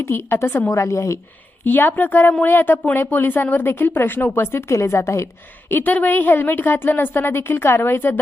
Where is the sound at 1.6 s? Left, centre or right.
Left.